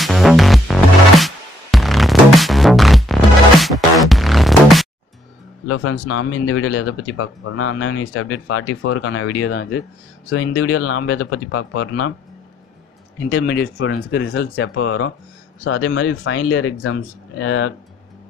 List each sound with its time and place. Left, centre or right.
0.0 s music: centre
5.7 s speech: left
13.3 s speech: left